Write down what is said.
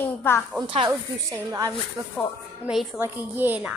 Back Untitled Goose Game that I've made for like a year now.